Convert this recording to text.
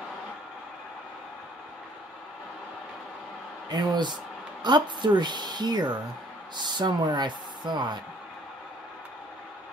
And it was up through here somewhere, I thought.